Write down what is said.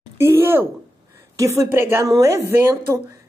E eu, que fui pregar num evento